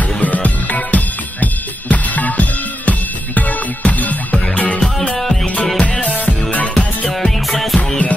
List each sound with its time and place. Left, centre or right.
0.2 s music: left
4.7 s music: centre
5.8 s music: left
7.1 s music: centre